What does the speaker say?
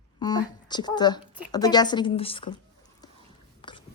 Hı, çıktı. Hadi gel seninkini de sıkalım.